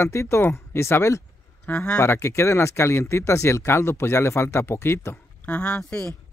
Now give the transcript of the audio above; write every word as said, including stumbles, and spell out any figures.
Tantito, Isabel. Ajá. Para que queden las calientitas y el caldo pues ya le falta poquito. Ajá, sí.